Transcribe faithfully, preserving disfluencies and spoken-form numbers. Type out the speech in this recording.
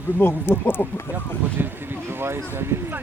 Ногу зламав. Я по ходинці відбиваюся, а він.